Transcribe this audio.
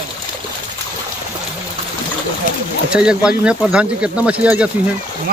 अच्छा, एक बाजी में प्रधान जी कितना मछली आ जाती है?